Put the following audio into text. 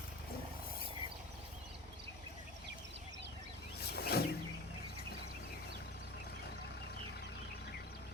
(no speech)